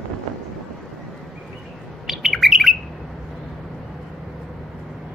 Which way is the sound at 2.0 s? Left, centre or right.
Centre.